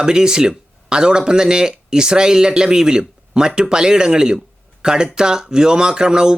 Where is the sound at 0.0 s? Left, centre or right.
Centre.